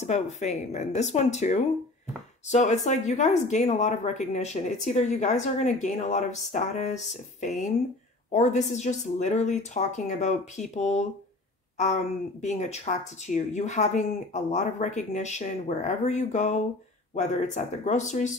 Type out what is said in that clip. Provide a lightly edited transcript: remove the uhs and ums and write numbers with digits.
About fame, and this one too. So it's like you guys gain a lot of recognition. It's either you guys are going to gain a lot of status, fame, or this is just literally talking about people being attracted to you. You having a lot of recognition wherever you go, whether it's at the grocery